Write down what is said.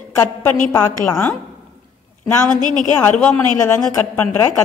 Cut பண்ணி பார்க்கலாம். நான் வந்து இன்றைக்கி அருவாமனையில் தாங்க கட் பண்ணுறேன்.